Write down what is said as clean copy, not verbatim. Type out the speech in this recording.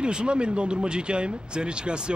Biliyorsun lan benim dondurmacı hikayemi? Sen hiç gazete.